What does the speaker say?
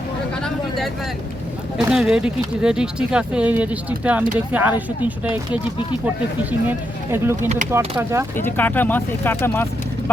এখানে ready stick আছে। এই রেডি স্টিকটা আমি দেখছি 250-300 টাকা কেজি বিক্রি করতে ফিশিংয়ের। এগুলো কিন্তু তরতাজা। এই যে কাটা মাছ, এই কাটা মাছ।